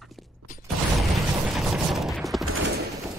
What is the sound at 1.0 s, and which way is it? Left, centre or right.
Mechanisms, centre.